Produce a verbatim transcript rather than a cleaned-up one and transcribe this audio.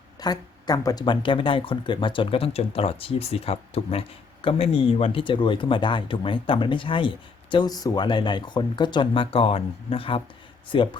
ถ้ากรรมปัจจุบันแก้ไม่ได้คนเกิดมาจนก็ต้องจนตลอดชีพสิครับ ถูกไหมก็ไม่มีวันที่จะรวยขึ้นมาได้ถูกไหมแต่มันไม่ใช่เจ้าสัวหลาย ๆ คนก็จนมาก่อนนะครับ เสือ